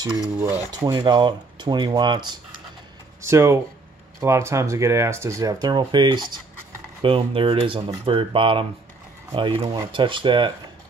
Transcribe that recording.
To $20, 20 watts. So a lot of times I get asked, does it have thermal paste? Boom, there it is on the very bottom. You don't want to touch that.